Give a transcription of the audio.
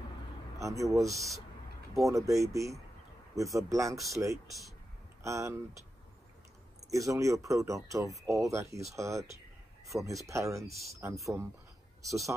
He was born a baby with a blank slate and is only a product of all that he's heard from his parents and from society.